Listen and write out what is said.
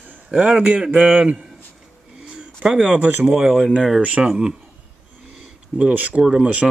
That'll get it done. Probably ought to put some oil in there or something. A little squirt of something.